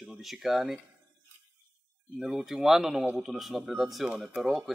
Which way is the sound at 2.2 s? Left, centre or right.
Centre.